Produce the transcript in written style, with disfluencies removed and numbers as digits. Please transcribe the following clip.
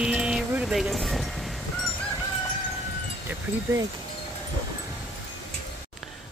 Rutabagas. They're pretty big.